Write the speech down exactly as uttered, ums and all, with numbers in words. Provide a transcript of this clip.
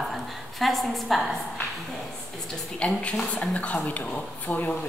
First things first, this is just the entrance and the corridor for your room.